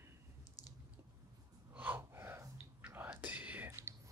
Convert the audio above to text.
خب، راحتی.